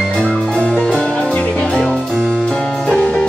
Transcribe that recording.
(no speech)